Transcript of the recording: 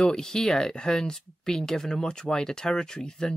So here, Herne's been given a much wider territory than